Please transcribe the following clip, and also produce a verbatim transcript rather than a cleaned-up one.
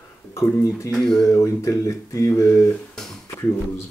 cognitive o intellettive più.